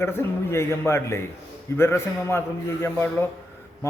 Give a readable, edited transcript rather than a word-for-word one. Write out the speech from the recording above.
Cinema വിജയിക്കാൻ പാടില്ലേ? ഇവരുടെ സിനിമ മാത്രം വിജയിക്കാൻ പാടുള്ളൂ?